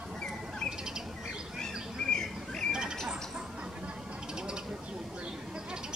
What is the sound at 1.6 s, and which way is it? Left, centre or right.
Bird, centre.